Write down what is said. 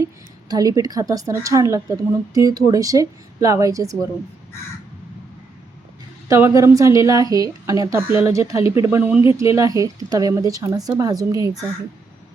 थालीपीठ खात असताना छान लागतात, म्हणून ते थोडेसे लावायचेच वरून. तवा गरम झालेला आहे आणि आता आपल्याला जे थालीपीठ बनवून घेतलेलं आहे ते तव्यामध्ये छान असं भाजून घ्यायचं आहे.